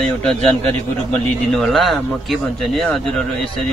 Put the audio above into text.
एउटा जानकारीको रूपमा लिइदिनु होला। म के भन्छु भने हजुरहरू यसरी।